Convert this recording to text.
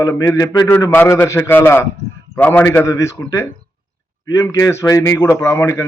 మీరు చెప్పేటువంటి మార్గదర్శకాల ప్రామాణికత తీసుకుంటే PMKSYని కూడా ప్రామాణికంగా.